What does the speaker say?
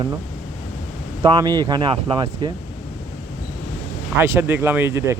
জন্য। তো আমি এখানে আসলাম আজকে, আইসা দেখলাম এই যে দেখেন।